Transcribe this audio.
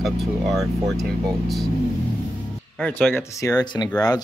Up to our 14 volts. Alright, so I got the CRX in the garage.